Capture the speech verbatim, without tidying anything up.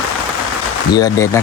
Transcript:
เหยื่อเด็ดนะ